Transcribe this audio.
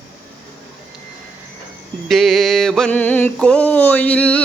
தேவன் கோயில்.